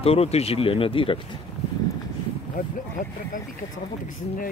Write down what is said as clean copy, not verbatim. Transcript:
L'autoroute يجي لهنا direct. هاد الطريق هادي كتربط.